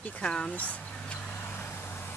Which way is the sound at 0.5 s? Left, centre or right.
Left.